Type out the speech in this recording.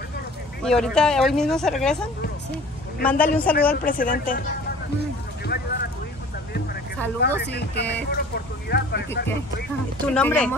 ¿Y ahorita, hoy mismo se regresan? Sí. Mándale un saludo al presidente. Saludos y que... ¿Tu nombre?